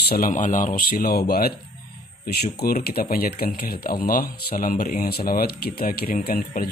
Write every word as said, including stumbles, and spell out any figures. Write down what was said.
Salam ala Rasulillah wa ba'd. Bersyukur kita panjatkan kehadirat Allah. Salam beriringan salawat kita kirimkan kepada